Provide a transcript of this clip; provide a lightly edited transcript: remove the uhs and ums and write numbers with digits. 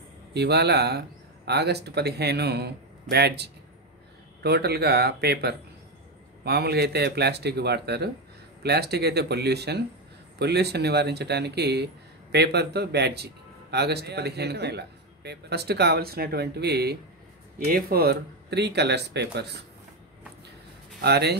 ఇవాళ August 15 badge టోటల్గా paper. మామూలుగా అయితే ప్లాస్టిక్ వాడతారు, ప్లాస్టిక్ అయితే పొల్యూషన్ నివారించడానికి పేపర్తో బ్యాడ్జి ఆగస్టు 15 ఎలా. First కావాల్సినటువంటివి A4 3 colours papers, orange.